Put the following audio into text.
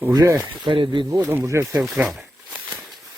Вже перед відводом вже все вкрали.